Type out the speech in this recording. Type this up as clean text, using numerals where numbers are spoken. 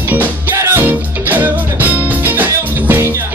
Get up!